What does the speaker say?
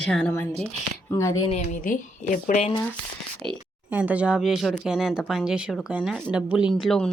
చాలా మంది. ఇంకా అదేనేమి ఇది, ఎప్పుడైనా ఎంత జాబ్ చేసేవాడికైనా ఎంత పని చేసేవాడికైనా డబ్బులు ఇంట్లో.